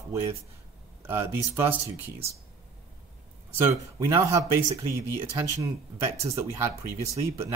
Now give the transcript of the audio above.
With these first two keys. So we now have basically the attention vectors that we had previously, but